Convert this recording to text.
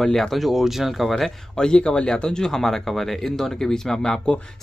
ले आता हूँ जो ओरिजिनल कवर है, और ये कवर ले आता हूँ जो हमारा कवर है। इन दोनों के बीच में अब मैं आपको।